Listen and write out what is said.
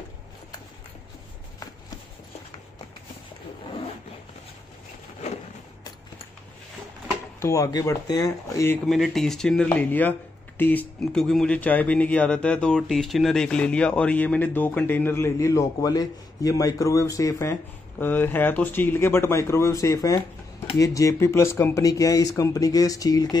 तो आगे बढ़ते हैं। एक मैंने टी स्ट्रेनर ले लिया, टी क्योंकि मुझे चाय पीने की आदत है तो टी स्ट्रेनर एक ले लिया। और ये मैंने दो कंटेनर ले लिए लॉक वाले, ये माइक्रोवेव सेफ हैं, है तो स्टील के but microwave safe हैं। ये JP plus company के हैं, इस कंपनी के स्टील के।